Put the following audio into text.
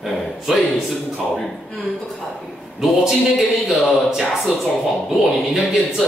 哎，所以你是不考虑？嗯，不考虑。如果今天给你一个假设状况，如果你明天变正。